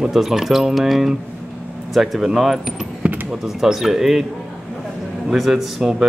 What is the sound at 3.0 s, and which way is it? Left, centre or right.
Basketball bounce, right.